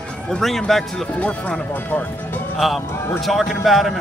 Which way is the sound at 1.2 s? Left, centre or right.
Centre.